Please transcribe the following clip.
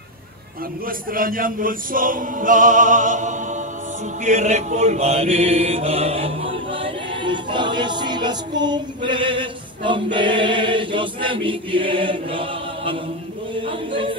Ando extrañando el Zonda, su tierra y polvareda, los valles y las cumbres tan bellos de mi tierra. Ando.